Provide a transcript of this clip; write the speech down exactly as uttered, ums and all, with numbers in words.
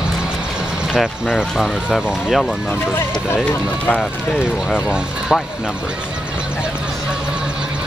Half marathoners have on yellow numbers today, and the five K will have on white numbers.